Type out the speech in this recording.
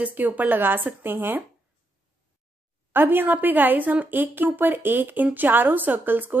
इसके ऊपर लगा सकते हैं। अब यहाँ पे गाइस हम एक के ऊपर एक इन चारों सर्कल्स को